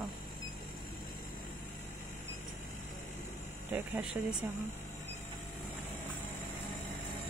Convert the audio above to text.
这开始就行。